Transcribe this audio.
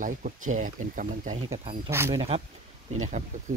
ไลค์กดแชร์เป็นกำลังใจให้กับทางช่องด้วยนะครับ นี่นะครับก็คือ